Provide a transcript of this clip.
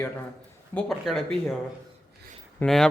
અટાણે બપોર કેડે પીએ હવે ને.